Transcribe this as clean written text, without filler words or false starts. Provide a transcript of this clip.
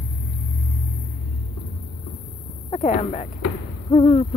Okay, I'm back.